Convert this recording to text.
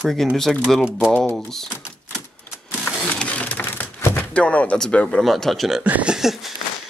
Friggin', there's like little balls. Don't know what that's about, but I'm not touching it.